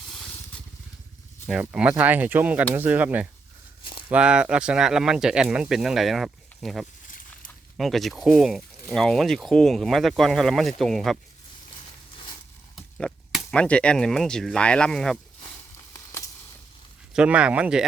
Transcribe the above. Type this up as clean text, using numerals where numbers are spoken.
นี่ครับเอามาทายให้ชมกันซื้อครับเนี่ย ว่าลักษณะลำมันใจแอนมันเป็นจังไดนะครับนี่ครับ มันก็จะโค้งเงามันจะโค้งขึ้นมาแตะกอนครับแล้วมันจะตรงครับ แล้วมันจะแอนเนี่ยมันจะหลายลำนะครับ ส่วนมากมันจะ